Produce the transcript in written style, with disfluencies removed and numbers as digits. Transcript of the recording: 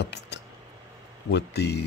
With the